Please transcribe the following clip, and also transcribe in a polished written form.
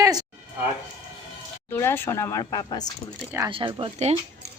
বন্ধুরা, সোনামার পাপা স্কুল থেকে আসার পথে।